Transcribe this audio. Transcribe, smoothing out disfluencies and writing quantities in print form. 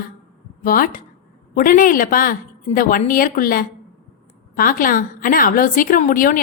What? உடனே இல்லைப்பா, இந்த 1 இயர்க்குள்ள பார்க்கலாம். ஆனால் அவ்வளோ சீக்கிரம் முடியும்னு.